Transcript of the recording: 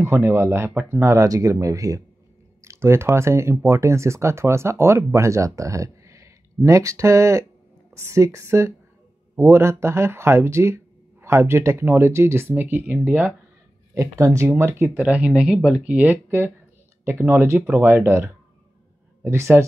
होने वाला है पटना राजगीर में भी, तो ये थोड़ा सा इम्पोर्टेंस इसका थोड़ा सा और बढ़ जाता है। नेक्स्ट है 6, वो रहता है 5G technology, जिसमें कि इंडिया एक कंज्यूमर की तरह ही नहीं बल्कि एक technology provider, research.